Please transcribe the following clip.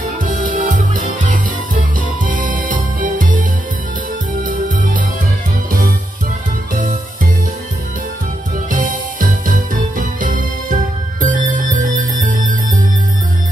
Seryoso man ini.